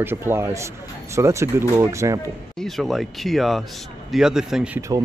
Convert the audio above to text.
Applies. So that's a good little example. These are like kiosks. The other thing she told